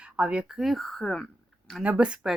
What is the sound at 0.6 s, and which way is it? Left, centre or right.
Speech, centre.